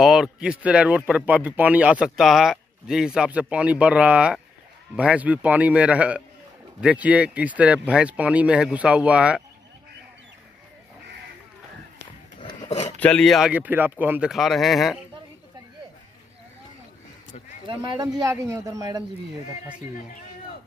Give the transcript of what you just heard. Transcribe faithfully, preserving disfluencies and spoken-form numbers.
और किस तरह रोड पर पानी आ सकता है, जिस हिसाब से पानी बढ़ रहा है। भैंस भी पानी में रह, देखिए किस तरह भैंस पानी में है, घुसा हुआ है। चलिए आगे फिर आपको हम दिखा रहे हैं। उधर मैडम जी आ गई हैं, उधर मैडम जी भी है, इधर फंसी हुई है।